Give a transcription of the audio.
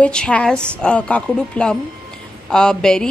Which has Kakadu plum berry.